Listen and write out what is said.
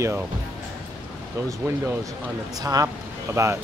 Those windows on the top, about